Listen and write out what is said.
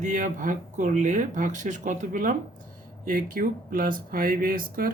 দিয়া ভাগ করলে ভাগশেষ কত পেলাম? A cube plus 5 a square।